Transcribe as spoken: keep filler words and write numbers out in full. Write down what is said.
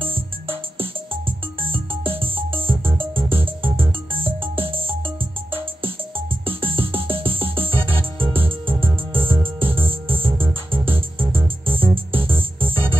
(no speech)